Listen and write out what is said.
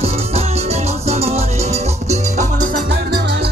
De los amores, vámonos al carnaval.